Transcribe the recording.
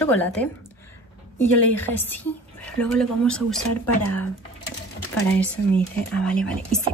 Chocolate. Y yo le dije, sí, pero luego lo vamos a usar para eso. Y me dice, ah, vale, vale. Y se